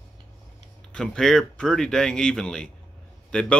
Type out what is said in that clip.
Compare pretty dang evenly. They both